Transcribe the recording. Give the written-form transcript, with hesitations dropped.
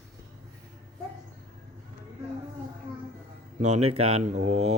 นอนด้วยกัน โอ้โห